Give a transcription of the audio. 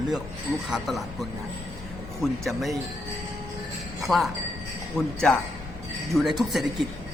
เลือกลูกค้าตลาดบนนั้น คุณจะไม่ พลาด คุณจะ อยู่ในทุกเศรษฐกิจ